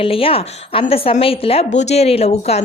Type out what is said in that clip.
இல்லையா, அந்த சமயத்தில் பூஜை அறையில் உட்காந்து.